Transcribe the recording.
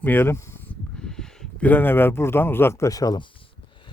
Çekmeyelim. Bir an evvel buradan uzaklaşalım.